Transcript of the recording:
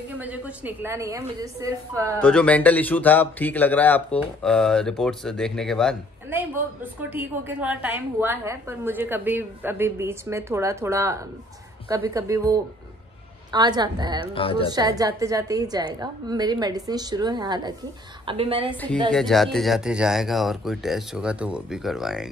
क्योंकि मुझे कुछ निकला नहीं है, मुझे सिर्फ तो जो मेंटल इशू था अब ठीक लग रहा है आपको रिपोर्ट्स देखने के बाद? नहीं, वो उसको ठीक होके थोड़ा टाइम हुआ है, पर मुझे कभी अभी बीच में थोड़ा थोड़ा कभी कभी वो आ जाता है, तो शायद जाते जाते ही जाएगा। मेरी मेडिसिन शुरू है हालांकि अभी मैंने ठीक है, जाते जाते जाएगा और कोई टेस्ट होगा तो वो भी करवाएंगे।